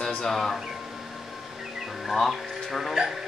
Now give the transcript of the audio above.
Says, the Mock Turtle.